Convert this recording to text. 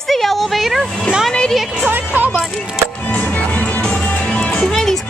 The elevator, non-ADA compliant call button. Behind these.